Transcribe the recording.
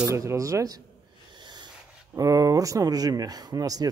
Зажать, разжать. В ручном режиме у нас нет.